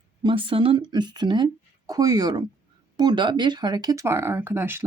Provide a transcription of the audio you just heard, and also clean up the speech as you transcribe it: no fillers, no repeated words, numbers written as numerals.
Masanın üstüne koyuyorum. Burada bir hareket var arkadaşlar.